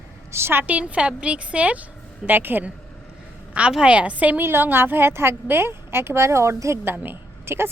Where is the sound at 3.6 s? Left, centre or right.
Right.